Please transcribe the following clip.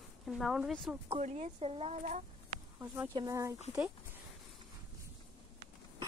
Elle m'a enlevé son collier, celle-là, là. Heureusement qu'elle m'a écouté.